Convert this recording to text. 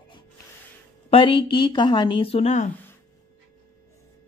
परी की कहानी सुना।